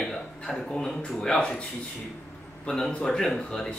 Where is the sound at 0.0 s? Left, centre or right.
Centre.